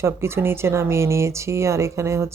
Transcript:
সব কিছু নিচে নামিয়ে নিয়েছি। আর এখানে হচ্ছে।